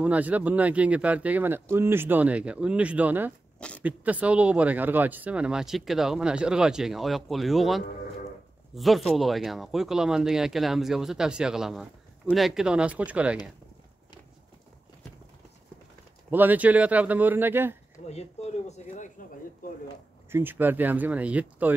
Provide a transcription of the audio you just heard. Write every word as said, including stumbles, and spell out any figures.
Obunachilar, bundan keyingi partiyaga mana o'n uch dona ekan. o'n uch dona bitta sovlig'i bor ekan, irg'ochisi mana mana chekkadagi mana shu irg'ochi ekan, oyoq qo'li yo'g'on, zo'r sovliq ekan. Qo'y qilaman degan akalarimizga bo'lsa tavsiya qilaman. o'n ikki donasi qo'chqor ekan. Bular necha oylik atrofida Mo'rin aka? Bular yetti oylik bo'lsa kerak, shunaqa yetti oylik. Uchinchi partiyamizga mana yetti oy.